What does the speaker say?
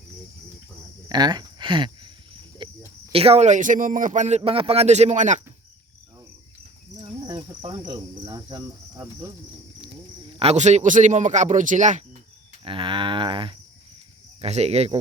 Ha? Ikaw, Loy, sa imong mga pangandoy sa imong anak. Sa pangkaw, nasa abroad. Ah, gusto nimo maka-abroad sila. Ah. Kasi kay kung